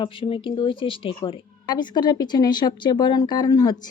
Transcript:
সবসময় কিন্তু ওই চেষ্টাই করে। তাবিজ করার পিছনে সবচেয়ে বড় কারণ হচ্ছে।